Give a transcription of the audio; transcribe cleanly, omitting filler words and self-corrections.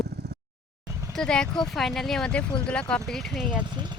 তো দেখো ফাইনালি আমাদের ফুল তোলা কমপ্লিট হয়ে গেছে।